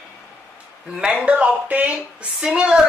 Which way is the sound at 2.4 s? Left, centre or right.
Centre.